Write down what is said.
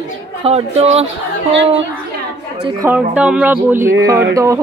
খড়দহ, যে খড়দা আমরা বলি, খড়দহ।